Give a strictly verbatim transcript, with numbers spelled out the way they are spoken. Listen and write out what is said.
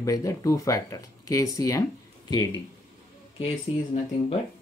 By the two factors K C and K D. K C is nothing but